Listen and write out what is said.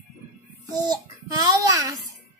Hayas.